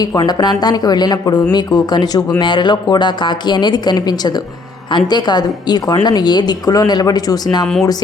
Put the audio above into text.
ఈ కొండ ప్రాంతానికి వెళ్ళినప్పుడు మీకు కనుచూపు మేరలో కూడా కాకి అనేది కనిపించదు. అంతేకాదు, ఈ కొండను ఏ దిక్కులో నిలబడి చూసినా 3